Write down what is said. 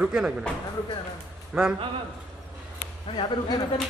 रुकिए ना एक minute. Ma'am रुकिए ना मैम। मैम। Ma'am यहाँ पे रुकिए ना।